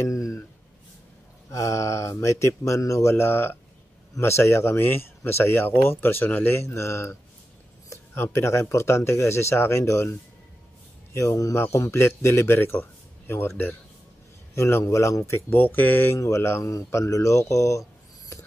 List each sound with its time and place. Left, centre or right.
0.0 s a sound: left
1.5 s speech: left
11.1 s speech: left
14.5 s speech: left
15.5 s speech: left
16.2 s speech: left
16.7 s speech: left